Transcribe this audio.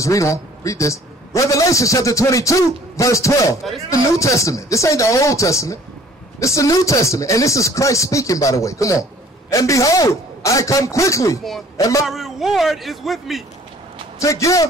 Read on. Read this. Revelation chapter 22, verse 12. Now, this is the New Testament. This ain't the Old Testament. This is the New Testament. And this is Christ speaking, by the way. Come on. And behold, I come quickly, and my reward is with me, to give